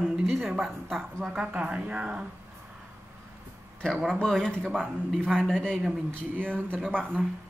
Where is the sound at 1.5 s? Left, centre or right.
Centre.